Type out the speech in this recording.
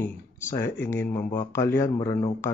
Saya ingin membawa kalian merenungkan.